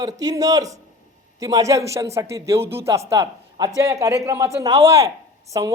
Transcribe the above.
ती नर्स, ती माझ्या आयुष्यांसाठी देवदूत असतात. आजच्या या कार्यक्रमाचं नाव आहे संवाद.